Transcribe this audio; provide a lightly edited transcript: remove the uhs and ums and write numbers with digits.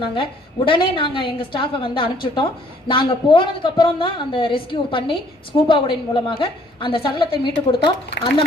உடனே நாங்க எங்க ஸ்டாஃபை வந்து அனுப்பிச்சுட்டோம். நாங்க போனதுக்கு அப்புறம் தான் அந்த ரெஸ்கியூ பண்ணி ஸ்கூபா உடையின் மூலமாக அந்த சடலத்தை மீட்டு கொடுத்தோம். அந்த